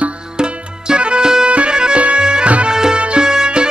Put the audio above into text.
(no speech)